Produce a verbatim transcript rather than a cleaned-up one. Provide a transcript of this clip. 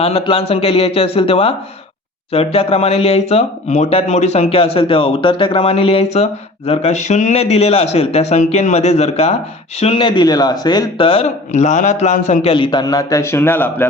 लहानात लहान संख्या लिहायची असेल तेव्हा चढत्या क्रमाने लिहायचं, मोठ्यात मोठी संख्या असेल तेव्हा उतरत्या क्रमाने लिहायचं. जर का शून्य दिलेला असेल, त्या संख्येमध्ये जर का शून्य दिलेला असेल तर लहानात लहान संख्या लिहिताना त्या शून्याला आपल्याला.